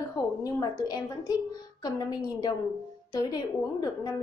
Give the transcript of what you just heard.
Khổ nhưng mà tụi em vẫn thích, cầm 50.000 đồng tới đây uống được 5.